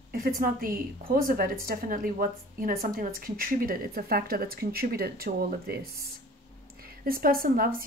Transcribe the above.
If it's not the cause of it, it's definitely what's, you know, something that's contributed. It's a factor that's contributed to all of this. This person loves